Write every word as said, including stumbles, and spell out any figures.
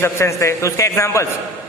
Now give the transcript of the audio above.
Substance थे। तो उसके एग्जांपल्स।